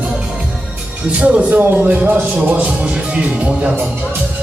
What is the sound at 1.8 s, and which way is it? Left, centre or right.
Speech, right.